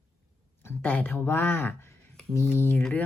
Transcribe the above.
แต่ทว่า มีเรื่อง